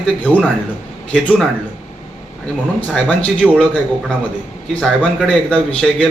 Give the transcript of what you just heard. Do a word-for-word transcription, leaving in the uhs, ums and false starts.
ते घेऊन आणलं, खेचून आणलं. आणि म्हणून साहेबांची जी ओळख आहे कोकणामध्ये की साहेबांकडे एकदा विषय गेला.